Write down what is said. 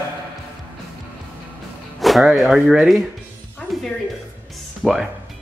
All right, are you ready? I'm very nervous. Why?